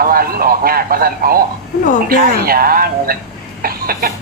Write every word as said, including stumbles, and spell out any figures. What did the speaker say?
ว่ามันออกยากว่าซั่นเอา มันออกยาก หยาง